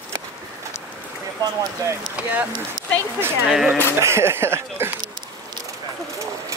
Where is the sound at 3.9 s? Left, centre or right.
Right.